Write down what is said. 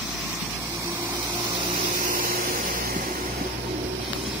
(no speech)